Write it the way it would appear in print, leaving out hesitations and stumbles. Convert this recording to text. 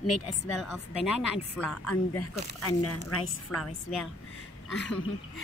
Made as well of banana and flour and rice flour as well.